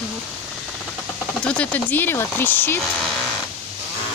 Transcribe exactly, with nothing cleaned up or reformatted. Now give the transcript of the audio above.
Вот, вот это дерево трещит.